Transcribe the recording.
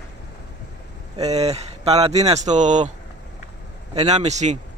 Παρατήνα στο 1,5.